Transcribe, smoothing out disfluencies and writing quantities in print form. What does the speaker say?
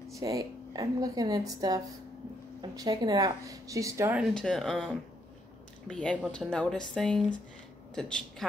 See, I'm looking at stuff. I'm checking it out. She's starting to be able to notice things, to